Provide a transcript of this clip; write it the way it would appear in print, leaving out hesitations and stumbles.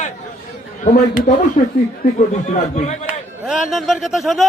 সময়ের প্রতি অবশ্যই তীক্ষ্ণ দৃষ্টি রাখবেন। কথা শোনো।